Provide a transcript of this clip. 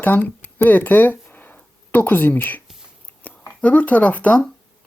Zaten VT 9 imiş. Öbür taraftan.